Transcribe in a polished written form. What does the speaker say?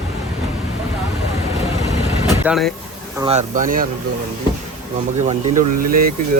ഇതാണ് നമ്മളെ അർബാനിയ പറഞ്ഞിട്ടുള്ള വണ്ടി. നമുക്ക് വണ്ടീന്റെ ഉള്ളിലേക്ക്.